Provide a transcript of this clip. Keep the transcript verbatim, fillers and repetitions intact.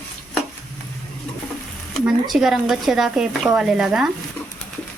మంచిగా రంగు వచ్చేదాకా వేపుకోవాలి ఇలాగా.